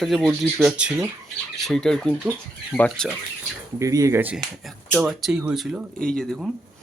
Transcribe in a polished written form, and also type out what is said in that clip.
যে বদ্রি পেয়ার ছিল সেইটার কিন্তু বাচ্চা বেরিয়ে গেছে, একটা বাচ্চাই হয়েছিল। এই যে দেখুন।